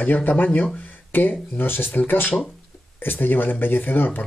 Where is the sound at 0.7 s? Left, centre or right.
Left.